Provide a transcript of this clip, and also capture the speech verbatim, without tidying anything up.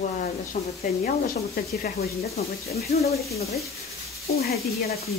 La chambre الثانية و la chambre الثالثة فيها حوايج الناس، ما بغيتش محلولة ولكن ما بغيتش. وهذه هي la.